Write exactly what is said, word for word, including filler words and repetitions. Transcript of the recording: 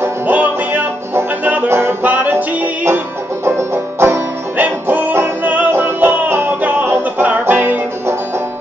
Boil me up another pot of tea. Then put another log on the fire, babe.